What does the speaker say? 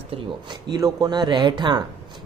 શાસ્ત્રીઓ, એ લોકોના રહેઠાણ.